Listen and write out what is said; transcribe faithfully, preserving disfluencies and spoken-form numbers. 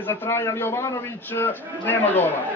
Za Trajal Jovanović, nema gola.